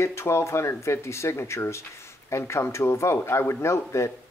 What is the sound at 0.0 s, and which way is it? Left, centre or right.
A man's voice, left.